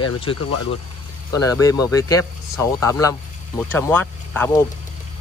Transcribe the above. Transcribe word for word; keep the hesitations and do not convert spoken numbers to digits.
Em nó chơi các loại luôn. Con này là bê em vê kép sáu tám lăm một trăm oát tám ôm.